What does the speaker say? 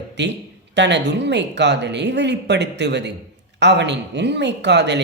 தனதுண்மை காதலை வெளிப்படுத்துவது. அவனின் உண்மை காதலை.